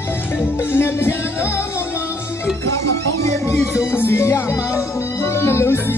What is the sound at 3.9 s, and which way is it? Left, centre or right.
Speech, left.